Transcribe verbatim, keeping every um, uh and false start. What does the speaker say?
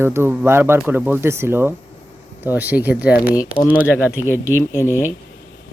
যেহেতু বারবার করে বলতেছিল, তো সেই ক্ষেত্রে আমি অন্য জায়গা থেকে ডিম এনে।